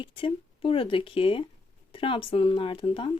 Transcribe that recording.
Çektim. Buradaki trabzanımın ardından.